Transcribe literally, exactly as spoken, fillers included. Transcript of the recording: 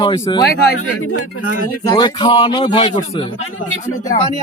খাওয়াইছে? ভয় খাওয়াইছে। ওই খাওয়ানোয় ভয় করছে।